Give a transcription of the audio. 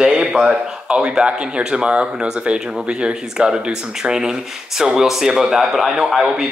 But I'll be back in here tomorrow. Who knows if Adrian will be here. He's got to do some training. So we'll see about that. But I know I will be